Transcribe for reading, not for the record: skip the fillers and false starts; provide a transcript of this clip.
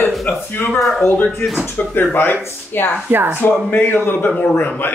A few of our older kids took their bikes. Yeah. Yeah. So it made a little bit more room.